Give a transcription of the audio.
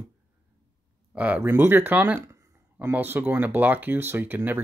remove your comment. I'm also going to block you so you can never